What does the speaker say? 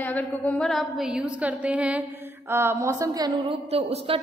अगर कुकुम्बर आप यूज़ करते हैं मौसम के अनुरूप तो उसका।